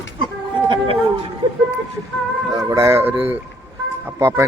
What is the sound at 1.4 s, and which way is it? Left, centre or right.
Speech, right.